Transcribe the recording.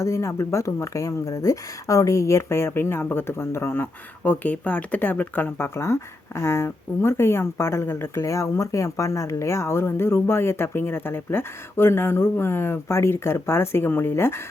அபுல்பாத் Umar கய்யாம்ங்கிறது அவருடைய இயற்பெயர் அப்படின்னு ஞாபகத்துக்கு வந்துடணும். ஓகே, இப்போ அடுத்த டேப்லெட் காலம் பார்க்கலாம். உமர் கய்யாம் பாடல்கள் இருக்கு இல்லையா, உமர் கய்யாம் பாடினார் இல்லையா, அவர் வந்து ரூபாயத் அப்படிங்கிற தலைப்பில் ஒரு பாடியிருக்கார் பாரசீக மொழியில்.